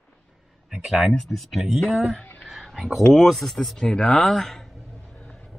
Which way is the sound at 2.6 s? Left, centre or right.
Centre.